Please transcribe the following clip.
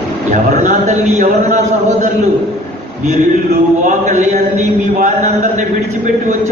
ఎవరు నా తల్లి, ఎవరు నా సహోదరులు? మీరిల్లు ఓకలి అన్నీ మీ వారిని అందరినీ విడిచిపెట్టి వచ్చారు.